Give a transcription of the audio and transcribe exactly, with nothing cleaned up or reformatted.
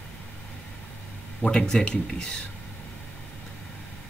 What exactly it is?